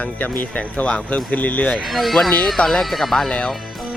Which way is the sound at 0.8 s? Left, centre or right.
Centre.